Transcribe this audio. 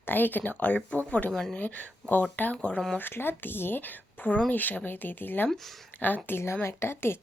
তাই এখানে অল্প পরিমাণে গোটা গরম মশলা দিয়ে ফোড়ন হিসাবে দিয়ে দিলাম। আর দিলাম একটা তেজ।